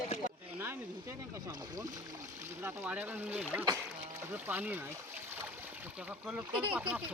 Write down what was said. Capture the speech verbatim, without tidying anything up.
नाही, मी धुते नाही कशा कोण तिकडे आता वाड्याला नेले ना, तिकडे पाणी नाही, तर त्याका कल कल.